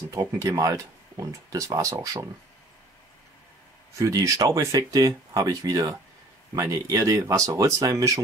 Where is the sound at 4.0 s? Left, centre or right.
Right.